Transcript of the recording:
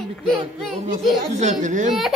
Bitti. Ondan sonra düzeltelim.